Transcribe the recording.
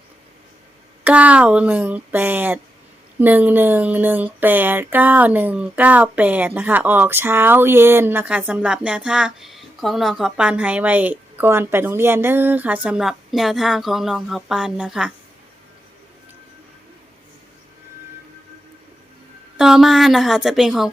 918 1118 9198 นะคะ ออกเช้าเย็นนะคะสำหรับแนวทางของน้องเขาปันให้ไว้ก่อนไปโรงเรียนเด้อค่ะสำหรับแนวทางของน้องเขาปันนะคะ ต่อมานะคะจะเป็นของ